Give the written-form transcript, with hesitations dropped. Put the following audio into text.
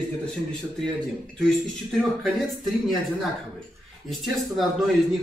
Где-то 73,1. То есть из четырех колец три не одинаковые. Естественно, одно из них.